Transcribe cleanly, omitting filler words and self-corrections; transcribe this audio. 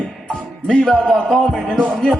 မိဘက ကောင်းမယ် နင်တို့ အမြင့်